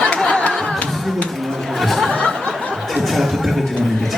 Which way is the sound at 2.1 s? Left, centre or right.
Left.